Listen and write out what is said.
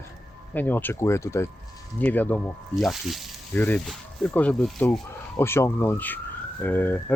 Ja nie oczekuję tutaj nie wiadomo jakiej ryby, tylko żeby tu osiągnąć.